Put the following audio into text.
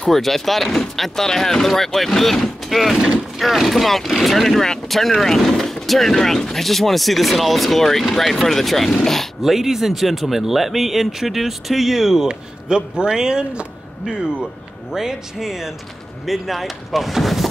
Backwards. I thought I had it the right way. Come on, turn it around, turn it around, turn it around. I just want to see this in all its glory right in front of the truck. Ladies and gentlemen, let me introduce to you the brand new Ranch Hand Midnight Bumper.